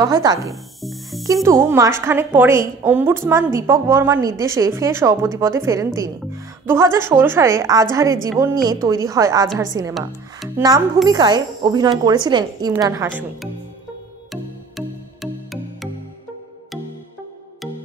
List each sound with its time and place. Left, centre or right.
0.0 s a woman's voice: centre
10.4 s music: centre
11.1 s a woman's voice: centre
14.8 s music: centre